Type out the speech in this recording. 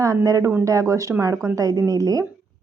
12 ಉಂಡೆ ಆಗುವಷ್ಟು ಮಾಡ್ಕೊತಾ ಇದ್ದೀನಿ ಇಲ್ಲಿ.